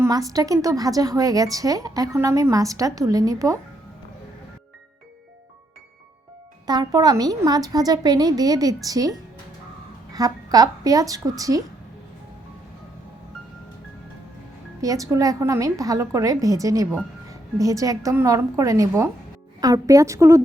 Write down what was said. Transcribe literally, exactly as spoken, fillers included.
মাছটা কিন্তু ভাজা হয়ে গেছে, এখন আমি মাছটা তুলে নিব। তারপর আমি মাছ ভাজা প্যানে দিয়ে দিচ্ছি হাফ কাপ পেঁয়াজ কুচি। পেঁয়াজগুলো এখন আমি ভালো করে ভেজে নেব, ভেজে একদম নরম করে নেব। আর পেঁয়াজগুলো।